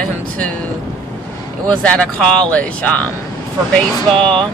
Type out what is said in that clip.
Him to, it was at a college for baseball.